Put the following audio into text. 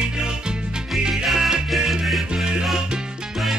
Mira que me muero.